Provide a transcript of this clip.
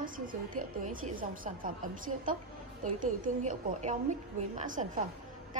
Xin giới thiệu tới anh chị dòng sản phẩm ấm siêu tốc tới từ thương hiệu của Elmich với mã sản phẩm.